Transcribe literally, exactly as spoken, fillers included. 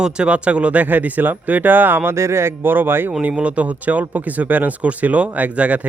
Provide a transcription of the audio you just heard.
হচ্ছে বাচ্চাগুলো দেখাই দিছিলাম। তো এটা আমাদের এক বড় ভাই, উনি মূলত হচ্ছে অল্প কিছু প্যারেন্টস করছিল এক জায়গা থেকে।